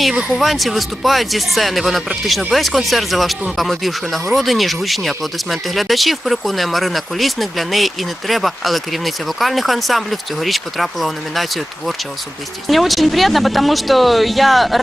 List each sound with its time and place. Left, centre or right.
0.3 s speech: centre